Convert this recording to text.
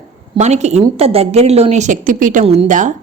మనకి ఇంత దగ్గరలోనే శక్తిపీఠం ఉందా?